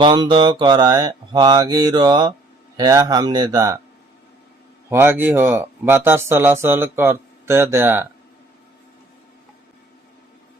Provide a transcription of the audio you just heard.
বন্ধ করায় হোয়াগিরো হেয়া হামনিদা। হোয়াগিহ বাতাস চলাচল করতে দেয়া।